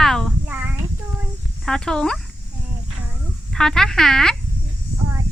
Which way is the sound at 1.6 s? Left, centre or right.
Centre.